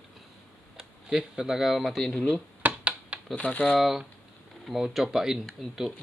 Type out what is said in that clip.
Oke, Pilot Nakal matiin dulu. Pilot Nakal mau cobain untuk